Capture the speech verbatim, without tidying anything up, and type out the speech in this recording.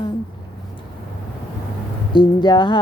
인자하.